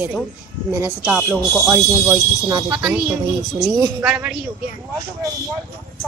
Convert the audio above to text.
तो मैंने सोचा आप लोगों को ओरिजिनल वॉइस भी सुना देते हैं, तो भाई सुनिए। गड़बड़ी हो गया।